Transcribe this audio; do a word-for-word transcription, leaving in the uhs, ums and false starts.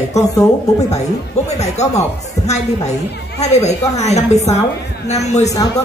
Con số bốn mươi bảy, bốn mươi bảy có một, hai mươi bảy, hai mươi bảy có hai, năm mươi sáu, năm mươi sáu có.